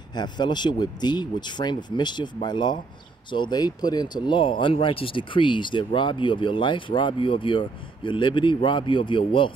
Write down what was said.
Have fellowship with thee, which frameth mischief by law. So they put into law unrighteous decrees that rob you of your life, rob you of your liberty, rob you of your wealth.